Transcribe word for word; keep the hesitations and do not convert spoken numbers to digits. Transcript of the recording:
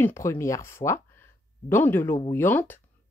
Une première fois dans de l'eau bouillante.